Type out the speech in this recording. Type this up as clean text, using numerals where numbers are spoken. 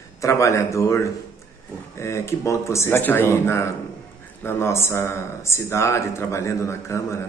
Trabalhador. Que bom que você está aí na nossa cidade, trabalhando na Câmara.